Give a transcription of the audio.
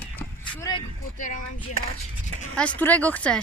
Którego quartera mam jechać? A z którego chcesz?